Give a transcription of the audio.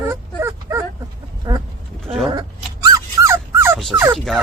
이쁘죠? 벌써 새끼가.